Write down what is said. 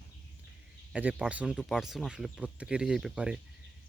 As a person to person আসলে প্রত্যেকেরই এই ব্যাপারে।